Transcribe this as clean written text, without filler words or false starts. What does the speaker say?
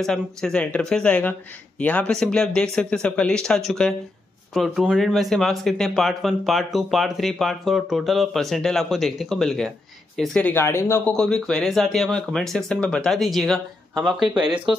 सामने कुछ ऐसा इंटरफेस आएगा। यहाँ पे सिंपली आप देख सकते हैं सबका लिस्ट आ चुका है। 200 में से मार्क्स कितने हैं, part 1, part 2, part 3, part 4 और टोटल और परसेंटेज आपको देखने को मिल गया। इसके रिगार्डिंग में आपको कोई भी क्वेरीज आती है हमें कमेंट सेक्शन में बता दीजिएगा, हम आपके क्वेरीज को।